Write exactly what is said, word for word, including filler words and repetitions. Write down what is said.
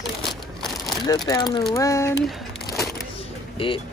Le Père Noël. Et